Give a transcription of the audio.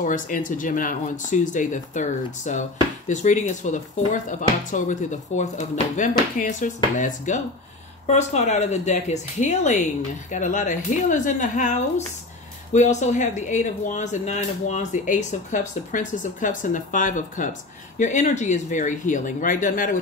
Taurus into Gemini on Tuesday the 3rd. So this reading is for the 4th of October through the 4th of November, Cancers. Let's go. First card out of the deck is Healing. Got a lot of healers in the house. We also have the Eight of Wands, the Nine of Wands, the Ace of Cups, the Princess of Cups, and the Five of Cups. Your energy is very healing, right? Doesn't matter what